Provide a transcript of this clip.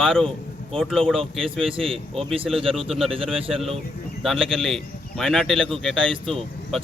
వారు కోర్టులో కూడా ఒక కేసు వేసి ఓబీసీలకు జరుగుతున్న రిజర్వేషన్లు దాంట్లోకెళ్ళి మైనార్టీలకు కేటాయిస్తూ.